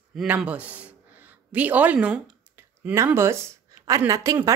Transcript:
Numbers. We all know numbers are nothing but